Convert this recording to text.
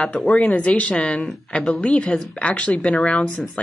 The organization, I believe, has actually been around since